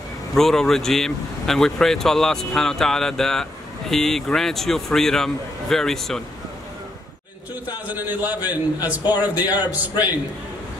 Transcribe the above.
Brutal regime, and we pray to Allah subhanahu wa ta'ala that He grants you freedom very soon. In 2011, as part of the Arab Spring,